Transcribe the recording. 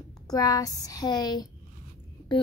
Grass, hay, boot.